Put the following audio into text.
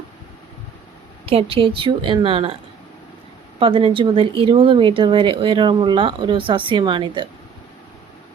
കാറ്റേച്ചു എന്നാണ്. 15 മുതൽ 20 മീറ്റർ വരെ ഉയരമുള്ള ഒരു സസ്യമാണിത്.